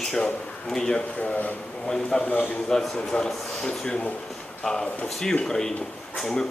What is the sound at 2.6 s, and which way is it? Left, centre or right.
A man's voice, centre.